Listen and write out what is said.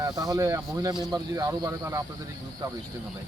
তাহলে মহিলা মেম্বার যদি আরও বাড়ে তাহলে আপনাদের এই গ্রুপটা আরও স্ট্রং হবে।